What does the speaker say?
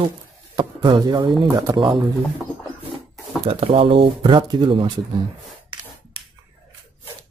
Tebal sih, kalau ini nggak terlalu sih, nggak terlalu berat gitu loh maksudnya.